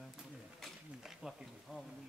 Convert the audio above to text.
Fucking Halloween.